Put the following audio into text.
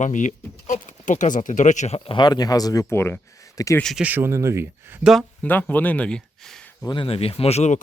Вам її показати. До речі, гарні газові опори. Таке відчуття, що вони нові. Да, вони нові. Вони нові. Можливо,